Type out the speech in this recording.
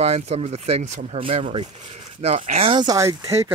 Find some of the things from her memory. Now, as I take